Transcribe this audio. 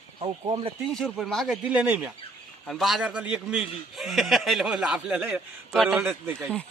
अहो, कोंबड्या 300 रुपये मागे दिले नाही म्या आणि बाजारात एक मिली. म्हणलं आपल्याला परवडत नाही काही.